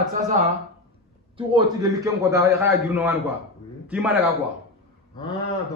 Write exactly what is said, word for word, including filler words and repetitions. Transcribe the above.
Sasa ti ko ti geli ken ko da xa girno wan quoi. Ti ma daga quoi. Ah.